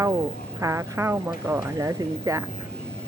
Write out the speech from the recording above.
าขาเข้ามาก่อนแล้วถึงจะ